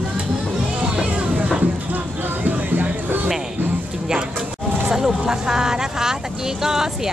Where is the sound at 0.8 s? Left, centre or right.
Right.